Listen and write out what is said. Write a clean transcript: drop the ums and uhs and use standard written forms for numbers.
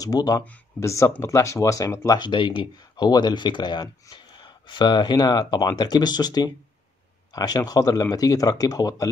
مظبوطة بالظبط، ما طلعش واسع ما طلعش ضيقي، هو ده الفكرة يعني. فهنا طبعا تركيب السوستي عشان خاطر لما تيجي تركبها وتطلعها.